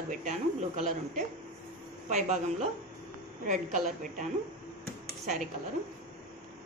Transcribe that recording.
పెట్టాను, blue colour ఉంటే పై భాగంలో రెడ్ కలర్ పెట్టాను, శారీ కలరు.